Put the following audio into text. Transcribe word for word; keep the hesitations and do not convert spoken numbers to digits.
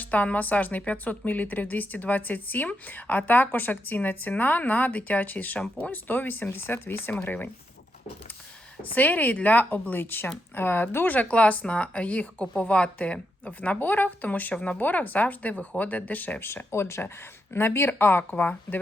Каштан масажний п'ятсот мілілітрів двісті двадцять сім, а також акційна ціна на дитячий шампунь сто вісімдесят вісім гривень. Серії для обличчя. Е, Дуже класно їх купувати в наборах, тому що в наборах завжди виходить дешевше. Отже, набір Аква.